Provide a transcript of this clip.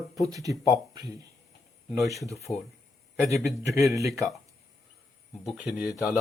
প্রতিটি পাপড়ি নয় শুধু ফুল, এ যে বিদ্রোহের লেখা, বুকে নিয়ে জ্বালা।